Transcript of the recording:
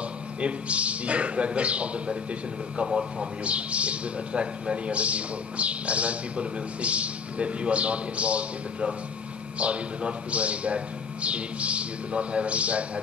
If the fragrance of the meditation will come out from you, it will attract many other people. And when people will see that you are not involved in the drugs, or you do not do any bad deeds, you do not have any bad habits.